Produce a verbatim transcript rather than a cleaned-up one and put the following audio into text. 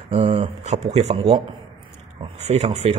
嗯，它不会反光啊，非常非常。